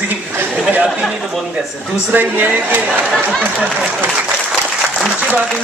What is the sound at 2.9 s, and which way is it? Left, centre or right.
Speech, centre.